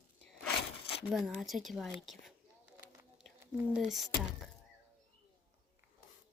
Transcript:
12 лайків. Десь так.